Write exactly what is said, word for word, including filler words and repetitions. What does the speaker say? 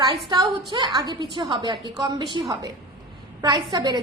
প্রাইসটাও হচ্ছে আগে পিছে হবে আর কি, কম বেশি হবে, প্রাইসটা বেড়ে।